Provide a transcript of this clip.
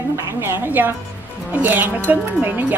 Các bạn nè, thấy chưa? Nó vàng, nó cứng, bánh mì nó.